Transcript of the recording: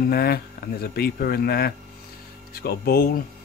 In there, and there's a beeper in there. It's got a ball.